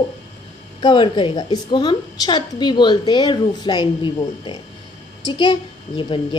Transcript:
Cover करेगा। इसको हम छत भी बोलते हैं, रूफ लाइन भी बोलते हैं। ठीक है, ये बन गया।